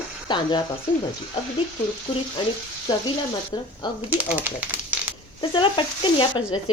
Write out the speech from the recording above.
तांदळापासून भजी, अगदी कुरकुरीत आणि चवीला मात्र अगदी अप्रतिम. तर चला पटकन या.